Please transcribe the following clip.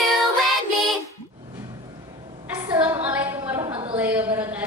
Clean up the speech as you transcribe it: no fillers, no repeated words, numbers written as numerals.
And me. Assalamualaikum warahmatullahi wabarakatuh.